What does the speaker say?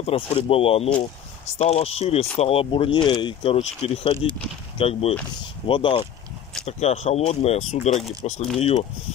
Прибыла, но стало шире, стало бурнее, и, короче, переходить, как бы, вода такая холодная, судороги после нее.